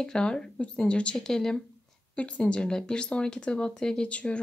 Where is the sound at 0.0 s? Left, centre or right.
Centre.